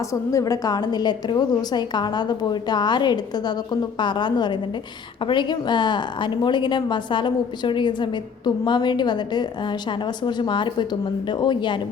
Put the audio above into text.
ഒന്നും ഇവിടെ കാണുന്നില്ല, എത്രയോ ദിവസമായി കാണാതെ പോയിട്ട് ആരെടുത്തത്, അതൊക്കെ ഒന്ന് പറയെന്ന് പറയുന്നുണ്ട്. അപ്പോഴേക്കും അനുമോളിങ്ങനെ മസാല മൂപ്പിച്ചുകൊണ്ടിരിക്കുന്ന സമയത്ത് തുമ്മാൻ വേണ്ടി വന്നിട്ട് ഷാനവാസ് കുറച്ച് മാറിപ്പോയി തുമ്മുന്നുണ്ട്. ഓ, ഈ.